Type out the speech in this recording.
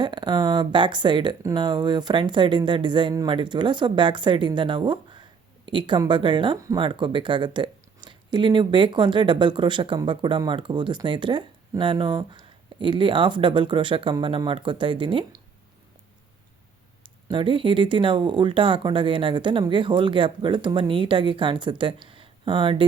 Back side ನಾವು front ಸೈಡಿಂದ design ಮಾಡಿರ್ತೀವಲ್ಲ, ಸೊ ಬ್ಯಾಕ್ ಸೈಡಿಂದ ನಾವು ಈ ಕಂಬಗಳನ್ನ ಮಾಡ್ಕೋಬೇಕಾಗತ್ತೆ. ಇಲ್ಲಿ ನೀವು ಬೇಕು ಅಂದರೆ ಡಬಲ್ ಕ್ರೋಶ ಕಂಬ ಕೂಡ ಮಾಡ್ಕೋಬೋದು ಸ್ನೇಹಿತರೆ. ನಾನು ಇಲ್ಲಿ half double crochet ಕಂಬನ ಮಾಡ್ಕೋತಾ ಇದ್ದೀನಿ. ನೋಡಿ, ಈ ರೀತಿ ನಾವು ಉಲ್ಟಾ ಹಾಕೊಂಡಾಗ ಏನಾಗುತ್ತೆ, ನಮಗೆ ಹೋಲ್ ಗ್ಯಾಪ್ಗಳು ತುಂಬ ನೀಟಾಗಿ ಕಾಣಿಸುತ್ತೆ.